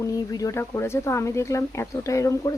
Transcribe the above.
উনি ভিডিওটা করেছে। তো আমি দেখলাম এতটা এরম করে।